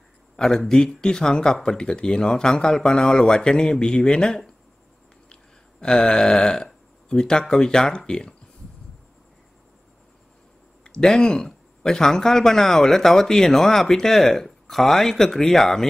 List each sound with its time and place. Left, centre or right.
0.4 s speech: centre
10.8 s speech: centre